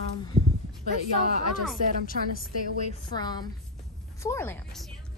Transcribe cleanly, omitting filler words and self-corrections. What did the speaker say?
But y'all, I just said I'm trying to stay away from floor lamps.